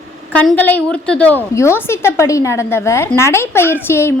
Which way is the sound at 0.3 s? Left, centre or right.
Centre.